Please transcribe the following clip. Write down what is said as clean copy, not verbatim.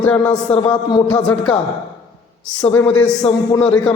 मंत्र्यांना सर्वात मोठा झटका. सभेमध्ये संपूर्ण रिकाम्या.